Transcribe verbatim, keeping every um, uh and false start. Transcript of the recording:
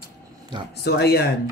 So, ayan.